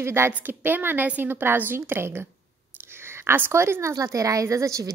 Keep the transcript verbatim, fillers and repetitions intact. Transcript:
Atividades que permanecem no prazo de entrega. As cores nas laterais das atividades.